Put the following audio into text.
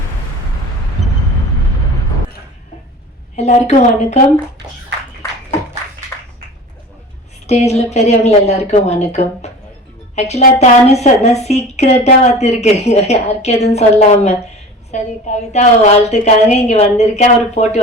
எல்லாருக்கும் வணக்கம். ஸ்டேஜில் பெரியவங்க எல்லாருக்கும் வணக்கம். ஆக்சுவலாக தானு சார், நான் சீக்ரெட்டாக வந்திருக்கேன், யாருக்கு எதுவும் சொல்லாமல். சரி, கவிதா வாழ்த்துக்காக இங்கே வந்திருக்கேன். அவர் போட்டு.